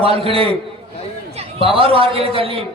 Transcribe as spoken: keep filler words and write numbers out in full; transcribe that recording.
वानखेडे बाबावर वार केले त्यांनी.